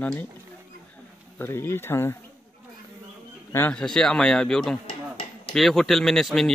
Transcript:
नानै ओरै थाङो। सासे आमाया बेयाव दं, बे हटेल मेनेजमेन्टनि।